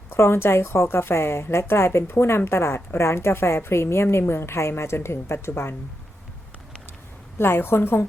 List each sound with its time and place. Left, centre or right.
0.1 s a woman's voice: left
7.3 s a woman's voice: left